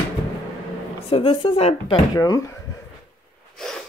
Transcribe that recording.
So this is our bedroom.